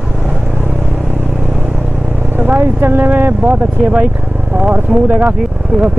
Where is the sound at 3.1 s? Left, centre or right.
Right.